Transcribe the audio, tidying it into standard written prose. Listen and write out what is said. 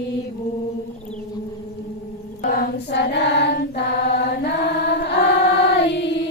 Ibuku, bangsa dan tanah air.